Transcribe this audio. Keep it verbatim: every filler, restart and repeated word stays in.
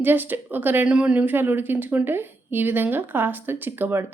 Just ఒక రెండు మూడు నిమిషాలు ఉడికించుకుంటే ఈ విధంగా కాస్త చిక్కబడుతుంది.